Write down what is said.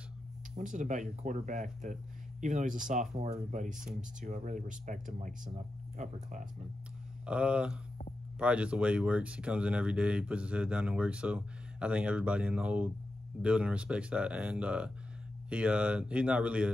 What is it about your quarterback that, even though he's a sophomore, everybody seems to really respect him like he's an upperclassman? Probably just the way he works. He comes in every day, he puts his head down and works. So I think everybody in the whole building respects that. And he's not really a